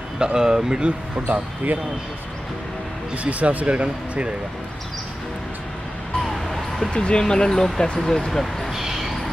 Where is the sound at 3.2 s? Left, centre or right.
Right.